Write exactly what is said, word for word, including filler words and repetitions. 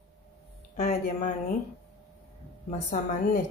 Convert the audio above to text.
Haya jamani, masaa manne.